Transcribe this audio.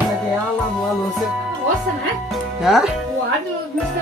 Mas ela lavou a louça. Louça, né? Hã? O Adlo.